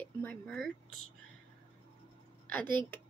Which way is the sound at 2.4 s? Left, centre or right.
Centre.